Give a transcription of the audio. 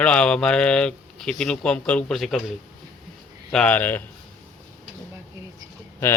હેડો, હવે અમારે ખેતીનું કામ કરવું પડશે કબલી તારે. બાકી છે. હે.